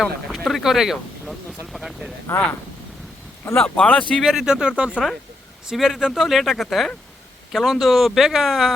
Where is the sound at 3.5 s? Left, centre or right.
Left.